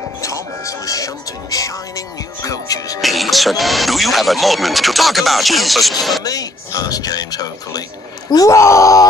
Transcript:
Thomas was shunting shining new coaches. Sir, do you have a moment to talk about Jesus? For me? Asked James hopefully. Wrong!